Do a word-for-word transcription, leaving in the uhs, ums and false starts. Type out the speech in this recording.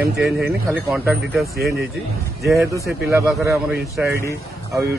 Change ହେଇନି, ଖାଲି contact details change ହେଇଛି। ଯେହେତୁ ସେ ପିଲା ପାଖରେ ଆମର ଇନଷ୍ଟା ଆଇଡି ଆଉ।